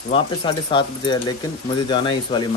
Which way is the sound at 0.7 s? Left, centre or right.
Centre.